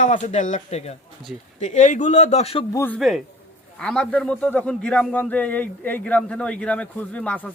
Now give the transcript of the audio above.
আছে 1.5 লাখ টাকা। জি। তো এইগুলো দর্শক বুঝবে, আমাদের মতো যখন গ্রামগঞ্জে এই গ্রাম থেকে ওই গ্রামে খুঁজবি মাছ।